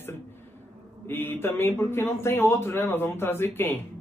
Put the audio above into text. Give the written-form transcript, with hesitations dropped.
E também porque não tem outro, né? Nós vamos trazer quem?